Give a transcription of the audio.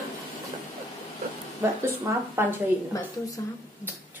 Mbak Tus mapan jhâi'na. Mbak Tus apa?